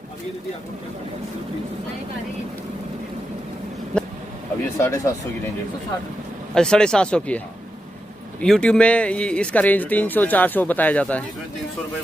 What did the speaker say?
अब ये 750 की रेंज है। अच्छा, 750 की है। यूट्यूब में इसका रेंज 300-400 बताया जाता है। इसमें 300 रुपये।